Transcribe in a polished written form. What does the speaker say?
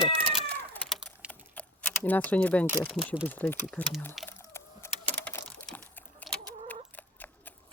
Inaczej nie będzie, jak musi być z lejki karmione.